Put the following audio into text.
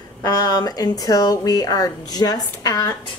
Until we are just at